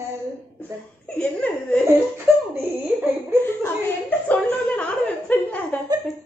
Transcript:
என்ன இது? Welcome D. நான் இப்படி அப்ப என்கிட்ட சொல்லணும்ல, நானும் வைப்பேன்ல.